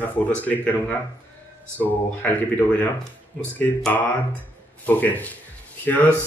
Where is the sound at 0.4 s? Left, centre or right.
Centre.